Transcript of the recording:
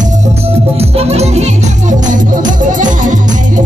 अब नहीं।